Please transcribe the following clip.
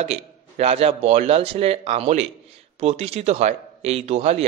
আগে রাজা বল্লাল সেনের আমলে প্রতিষ্ঠিত হয় এই দোহালিয়া।